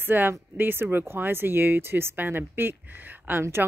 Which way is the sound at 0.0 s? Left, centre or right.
Right.